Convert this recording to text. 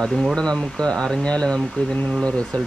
അതും കൂടെ നമുക്ക് അറിഞ്ഞാൽ നമുക്ക് ഇതിനുള്ള റിസൾട്ട്.